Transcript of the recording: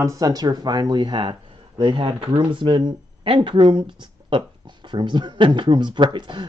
Center finally had. They had groomsmen and groomsmen and groomsbrides.